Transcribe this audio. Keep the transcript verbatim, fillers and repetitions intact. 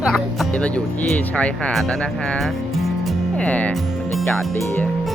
นี่เราอยู่ที่ชายหาดแล้วนะฮะ แหมบรรยากาศดี